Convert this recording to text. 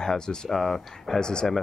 Has this